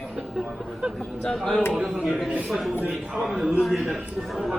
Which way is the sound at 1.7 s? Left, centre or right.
Centre.